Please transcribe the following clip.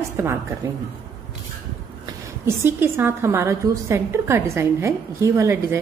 इस्तेमाल कर रही हूँ। इसी के साथ हमारा जो सेंटर का डिज़ाइन है, ये वाला डिज़ाइन।